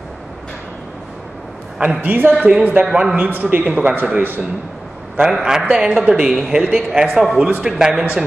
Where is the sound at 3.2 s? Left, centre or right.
Right.